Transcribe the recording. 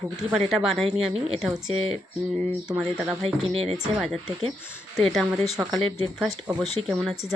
ঘুগনি, মানে এটা বানাইনি আমি, এটা হচ্ছে তোমাদের দাদাভাই কিনে এনেছে বাজার থেকে। তো এটা আমাদের সকালের ব্রেকফাস্ট। অবশ্যই কেমন আছে।